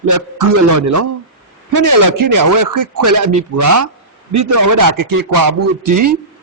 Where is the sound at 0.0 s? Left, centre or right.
Right.